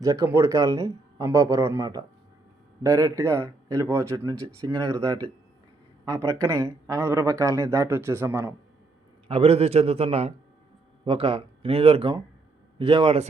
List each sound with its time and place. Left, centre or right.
0.0 s speech: centre
6.1 s speech: centre
9.2 s a man's voice: right